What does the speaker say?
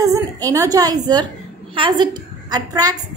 As an energizer, as it attracts